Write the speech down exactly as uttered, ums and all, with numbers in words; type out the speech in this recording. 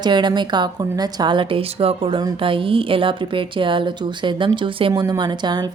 చేయడమే కాకుండా చాలా టేస్ట్గా కూడా ఉంటాయి. ఎలా ప్రిపేర్ చేయాలో చూసేద్దాం. చూసే ముందు మన ఛానల్.